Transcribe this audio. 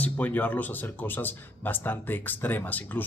Y pueden llevarlos a hacer cosas bastante extremas, incluso.